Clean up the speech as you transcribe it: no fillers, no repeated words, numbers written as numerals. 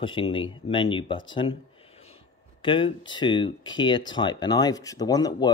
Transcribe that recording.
Pushing the menu button, go to Keyer type, and the one that